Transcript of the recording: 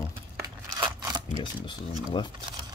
I'm guessing this is on the left.